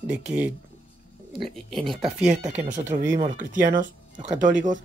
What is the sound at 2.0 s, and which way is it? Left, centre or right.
Speech, right.